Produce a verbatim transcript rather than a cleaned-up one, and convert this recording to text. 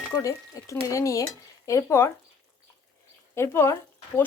করে একটু নেড়ে নিয়ে এরপর এরপর।